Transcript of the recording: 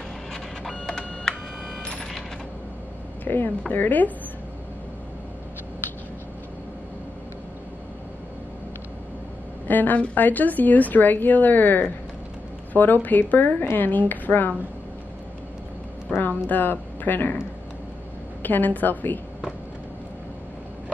Okay, and there it is. And I just used regular photo paper and ink from the printer, Canon Selphy.